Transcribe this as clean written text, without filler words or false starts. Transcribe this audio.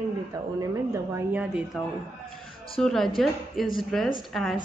देता हूँ, उन्हें मैं दवाइयाँ देता हूँ। So Rajat is dressed as